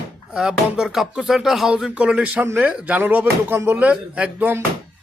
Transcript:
বন্দর KAFCO centre housing কলোনির সামনে জালালবাবের দোকান বললে একদম।